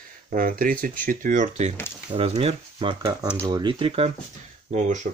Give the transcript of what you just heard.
34 размер, марка Angelo Litrico. Новый.